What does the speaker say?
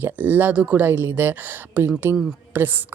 ಎಲ್ಲದೂ ಕೂಡ ಇಲ್ಲಿದೆ. Printing press.